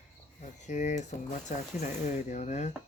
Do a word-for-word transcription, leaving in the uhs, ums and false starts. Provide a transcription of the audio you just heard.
โอเค ส่งมาจากที่ไหนเอ่ย เดี๋ยวนะ